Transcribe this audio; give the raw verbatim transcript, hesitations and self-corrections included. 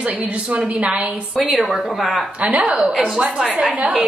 Like, we just want to be nice. We need to work on that. I know. It's just like, I no.